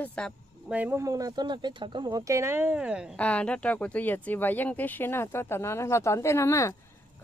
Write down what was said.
Sạp mày muốn mong nào tôi là biết thọ có một cây nè. À đó cho của tôi giờ chỉ vào dân cái xe nào tôi tao nó là tòn tên nó mà.